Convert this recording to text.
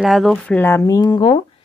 Lado flamingo.